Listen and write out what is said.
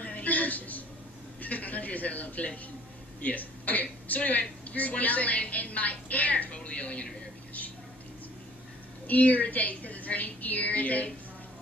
Have any horses. Don't you have a little collection? Yes. Okay, so anyway. You're yelling in my ear. I'm totally yelling in her ear because she irritates me. Irritates, because it's hurting. Irritates.